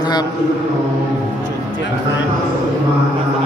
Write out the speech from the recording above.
ครับ